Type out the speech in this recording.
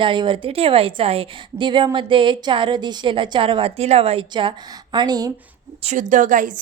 डाळीवरती ठेवायचं आहे. दिव्यामध्ये चार दिशेला चार वाती लावायच्या आणि शुद्ध गाईचं.